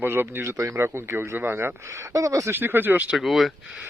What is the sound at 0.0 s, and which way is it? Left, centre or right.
Speech, right.